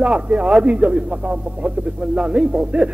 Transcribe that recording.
के आदि जब इस मकाम पर पहुंच के बिस्मिल्लाह नहीं पढ़ते।